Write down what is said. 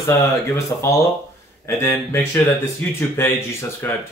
Give us a follow, and then make sure that this YouTube page you subscribe to.